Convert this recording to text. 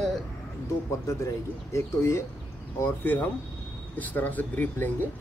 दो पद्धति रहेगी, एक तो ये और फिर हम इस तरह से ग्रिप लेंगे।